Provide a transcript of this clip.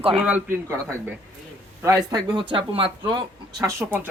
Floral print করা থাকবে। Price থাকবে হচ্ছে আপু মাত্র 750।